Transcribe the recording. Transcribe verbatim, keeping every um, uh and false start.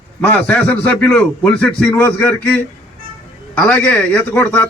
మా శాసనసభ్యులు బొలిశెట్టి శ్రీనివాస్ గారికి, అలాగే ఈతకోట తాత.